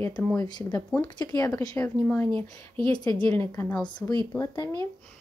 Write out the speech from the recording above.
Это мой всегда пунктик, я обращаю внимание. Есть отдельный канал с выплатами.